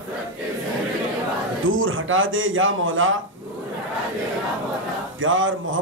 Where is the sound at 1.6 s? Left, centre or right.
Right.